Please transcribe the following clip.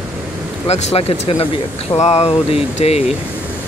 Looks like it's gonna be a cloudy day.